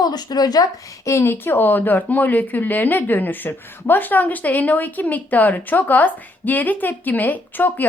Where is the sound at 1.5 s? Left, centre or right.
Left.